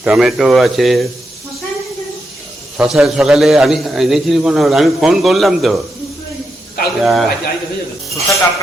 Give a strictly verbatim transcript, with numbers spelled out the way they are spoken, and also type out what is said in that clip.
Tomato আছে। শশা সকালে আনি এনেছিলি মনে হলো, আমি ফোন করলাম তো। হ্যাঁ। শসা।